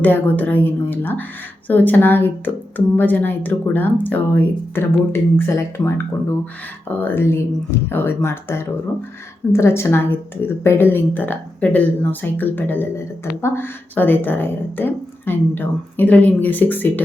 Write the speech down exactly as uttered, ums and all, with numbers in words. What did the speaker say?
ಆಗೋ ಥರ ಏನೂ ಇಲ್ಲ. ಸೊ ಚೆನ್ನಾಗಿತ್ತು. ತುಂಬ ಜನ ಇದ್ದರೂ ಕೂಡ ಈ ಥರ ಬೋಟಿಂಗ್ ಸೆಲೆಕ್ಟ್ ಮಾಡಿಕೊಂಡು ಅಲ್ಲಿ ಇದು ಮಾಡ್ತಾ ಇರೋರು. ಒಂಥರ ಚೆನ್ನಾಗಿತ್ತು. ಇದು ಪೆಡಲಿಂಗ್ ಥರ, ಪೆಡಲ್, ನಾವು ಸೈಕಲ್ ಪೆಡಲ್ ಎಲ್ಲ ಇರುತ್ತಲ್ವ, ಸೊ ಅದೇ ಥರ ಇರುತ್ತೆ. ಆ್ಯಂಡ್ ಇದರಲ್ಲಿ ನಿಮಗೆ ಸಿಕ್ಸ್ ಸೀಟರ್.